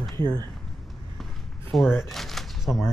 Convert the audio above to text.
Here for it somewhere.